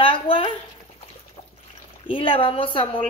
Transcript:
Agua y la vamos a moler.